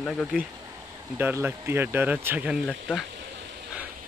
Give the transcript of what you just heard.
ना, क्योंकि डर लगती है, डर अच्छा क्या नहीं लगता।